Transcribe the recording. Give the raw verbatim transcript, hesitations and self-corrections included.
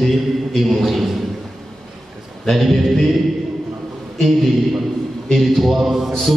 Et mourir. La liberté et les, et les droits sont